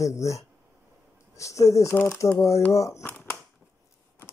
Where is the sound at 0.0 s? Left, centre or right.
Left.